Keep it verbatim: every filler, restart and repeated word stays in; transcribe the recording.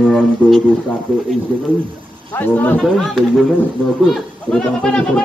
Didiskarte easily. So, Mister Billones, no good. Rebound to Mister.